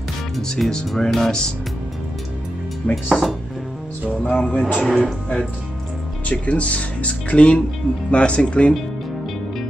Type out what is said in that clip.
You can see it's a very nice mix. So now I'm going to add chickens. It's clean, nice and clean.